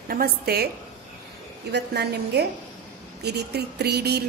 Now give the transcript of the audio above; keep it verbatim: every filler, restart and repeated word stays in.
ನಮಸ್ತೆ, ಇವತ್ತು ನಾನು ನಿಮಗೆ ಈ ರೀತಿ ತ್ರೀ ಡಿ.